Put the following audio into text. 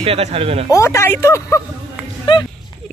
একা ছাড়বে না। ও তাই তো।